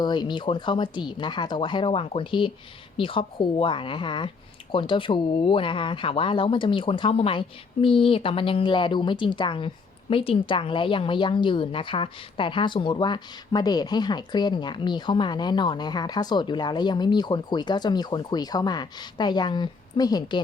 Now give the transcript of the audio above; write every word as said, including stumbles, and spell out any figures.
ย มีคนเข้ามาจีบนะคะ แต่ว่าให้ระวังคนที่มีครอบครัวนะคะ คนเจ้าชู้นะคะ ถามว่าแล้วมันจะมีคนเข้ามาไหม มี แต่มันยังแลดูไม่จริงจัง ไม่จริงจังและยังไม่ยั่งยืนนะคะ แต่ถ้าสมมุติว่ามาเดทให้หายเครียดเงี้ย มีเข้ามาแน่นอนนะคะ ถ้าโสดอยู่แล้วและยังไม่มีคนคุยก็จะมีคนคุยเข้ามา แต่ยังไม่เห็นเกณฑ์